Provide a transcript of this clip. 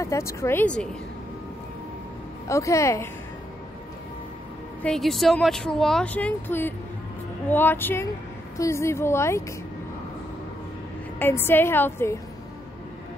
That's crazy. Okay. Thank you so much for watching. Please leave a like and stay healthy.